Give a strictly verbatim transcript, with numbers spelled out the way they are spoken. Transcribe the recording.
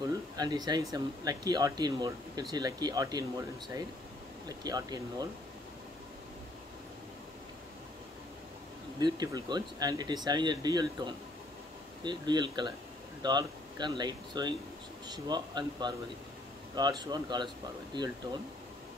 And he's having some lucky R T N mold. You can see lucky R T N mold inside. Lucky R T N mold. Beautiful coins, and it is having a dual tone, see, dual color, dark and light, showing Shiva and Parvati, Lord Shiva and Goddess Parvati, dual tone.